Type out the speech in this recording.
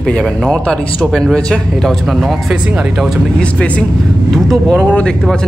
পেয়ে যাবেন। নর্থ আর east open রয়েছে। এটা হচ্ছে আপনার নর্থ ফেসিং আর এটা হচ্ছে আপনার ইস্ট ফেসিং। দুটো বড় বড় দেখতে পাচ্ছেন।